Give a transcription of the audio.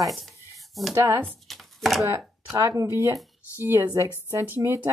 Und das übertragen wir hier 6 cm.